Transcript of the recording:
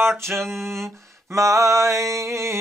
Marching my.